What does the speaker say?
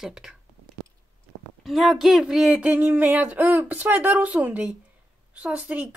Accept. Ok, prietenii mei, Spider-Us unde-i? S-a stricat.